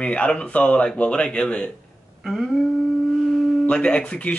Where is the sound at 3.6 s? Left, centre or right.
Left.